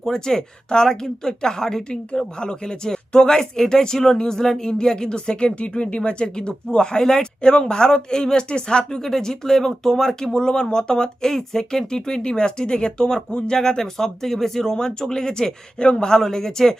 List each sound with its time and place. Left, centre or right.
0.1 s a woman's voice: centre
8.8 s speech: centre
16.1 s speech: centre